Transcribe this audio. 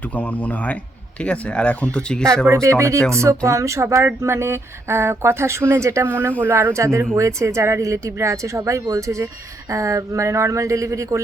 এটুকু আমার মনে হয়, ঠিক আছে। আর এখন তো চিকিৎসা ব্যবস্থা তারপরে বেবি রিস্কও অনেকটাই উন্নতি। কম সবার, মানে কথা শুনে যেটা মনে হলো, আরও যাদের হয়েছে, যারা রিলেটিভরা আছে, সবাই বলছে যে মানে নর্মাল ডেলিভারি করলে।